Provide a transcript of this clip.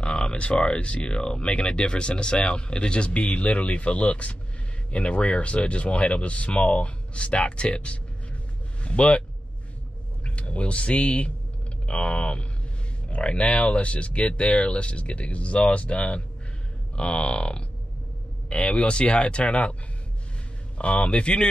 As far as, you know, making a difference in the sound. It'll just be literally for looks in the rear, so it just won't have those small stock tips. But we'll see. Right now, let's just get there. Let's just get the exhaust done. And we're gonna see how it turned out. If you're new